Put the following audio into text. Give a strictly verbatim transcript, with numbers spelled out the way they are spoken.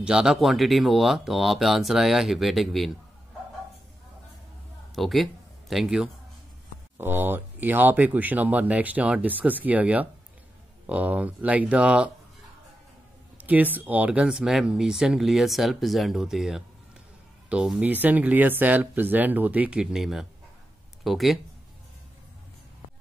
ज़्यादा क्वांटिटी में हुआ तो वहाँ पे आंसर आएगा hepatic vein. Okay, thank you. और यहाँ पे question number next यहाँ डिस्कस किया गया लाइक the किस ऑर्गन्स में mesenglial cell present होती है, तो mesenglial cell present होती है किडनी में। ओके।